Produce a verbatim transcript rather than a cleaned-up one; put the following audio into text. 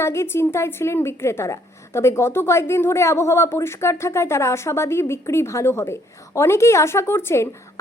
আগে চিন্তায় ছিলেন বিক্রেতারা। তবে গত কয়েকদিন ধরে আবহাওয়া পরিষ্কার থাকায় তারা আশাবাদী বিক্রি ভালো হবে। অনেকেই আশা করছেন।